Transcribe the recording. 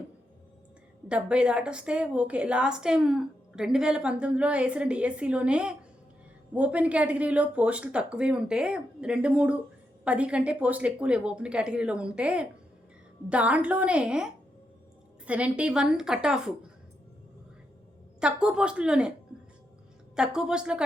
70 దాటొస్తే okay. Last time 2019లో వేసిన డిఎస్సిలోనే open కేటగిరీలో పోస్టులు తక్కువే ఉంటే, 2, 3, 10 కంటే పోస్టులు ఎక్కువ లేవు ఓపెన్ కేటగిరీలో ఉంటే, దాంట్లోనే 71 కట్ ఆఫ్. తక్కువ పోస్టుల్లోనే, తక్కువ పోస్టులో.